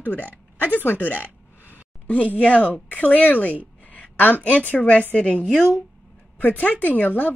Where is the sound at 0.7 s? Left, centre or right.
Left.